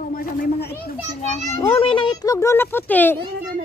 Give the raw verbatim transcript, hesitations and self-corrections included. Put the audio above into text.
May mga itlog sila. Oh, may nang itlog doon na puti.